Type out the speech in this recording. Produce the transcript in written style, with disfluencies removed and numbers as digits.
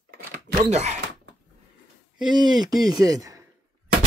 Komm da. Hey, Kiesen.